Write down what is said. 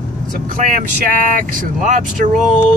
Some clam shacks and lobster rolls.